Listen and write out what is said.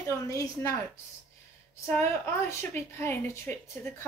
On these notes. So I shall be paying a trip to the